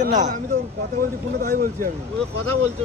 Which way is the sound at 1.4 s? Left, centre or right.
Right.